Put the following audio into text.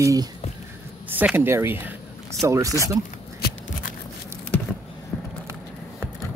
The secondary solar system.